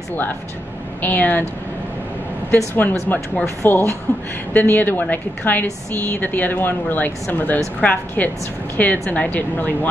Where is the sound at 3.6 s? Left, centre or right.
Left.